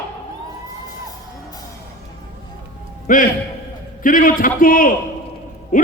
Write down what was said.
네. 그리고 자꾸.